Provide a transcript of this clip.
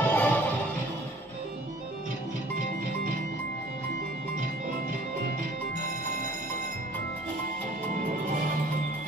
(no speech)